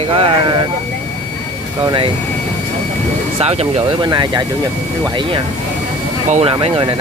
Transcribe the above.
Có cô này 650, bữa nay chợ chủ nhật thứ bảy nha. Bu nào mấy người này.